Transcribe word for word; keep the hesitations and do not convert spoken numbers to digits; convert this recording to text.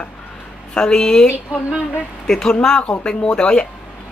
สลี ติดทนมากด้วย ติดทนมากของแตงโมแต่ว่า